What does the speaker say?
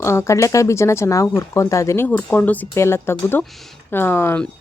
ಕಡಲೆಕಾಯಿ ಬೀಜನ ಚೆನ್ನಾಗಿ ಹುರ್ಕೊತಾ ಇದ್ದೀನಿ. ಹುರ್ಕೊಂಡು ಸಿಪ್ಪೆ ಎಲ್ಲ ತೆಗೆದು.